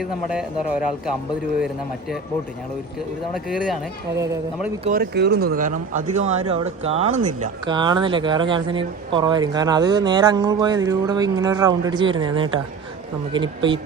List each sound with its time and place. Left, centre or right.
0.0 s speech: centre
3.3 s speech: centre
4.8 s speech: right